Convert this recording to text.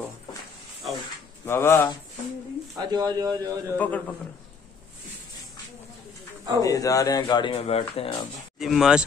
आओ बाबा, आ जाओ आ जाओ आ जाओ, पकड़ पकड़। ये जा रहे हैं, गाड़ी में बैठते हैं अब।